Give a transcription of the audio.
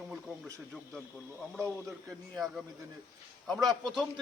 তৃণমূল কংগ্রেসে যোগদান করলো। আমরাও ওদেরকে নিয়ে আগামী দিনে আমরা প্রথম।